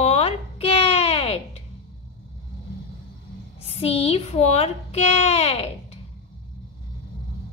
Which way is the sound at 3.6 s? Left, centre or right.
Left.